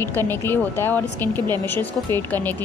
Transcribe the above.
करने के लिए होता है और स्किन के ब्लेमिशेस को फेड करने के लिए।